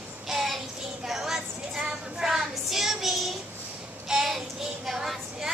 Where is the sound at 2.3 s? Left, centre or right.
Centre.